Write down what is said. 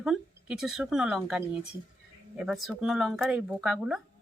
এখন কিছু শুকনো লঙ্কা নিয়েছি। এবার শুকনো লঙ্কার এই বোকাগুলো